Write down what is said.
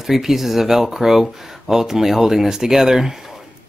Three pieces of Velcro ultimately holding this together.